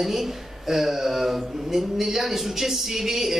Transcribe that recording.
Negli anni successivi.